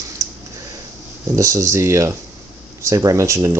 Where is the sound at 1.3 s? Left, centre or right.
Right.